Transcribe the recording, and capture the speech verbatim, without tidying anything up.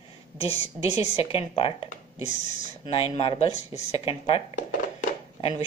This, this is second part. This nine marbles is second part, and we